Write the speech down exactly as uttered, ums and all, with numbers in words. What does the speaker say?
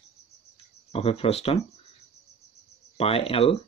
of a frustum pi L.